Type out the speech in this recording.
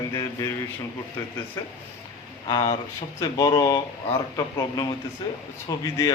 দিয়ে ভেরিফিকেশন করতে হইতেছে। আর সবচেয়ে বড় আর একটা প্রবলেম হইতেছে ছবি দিয়ে।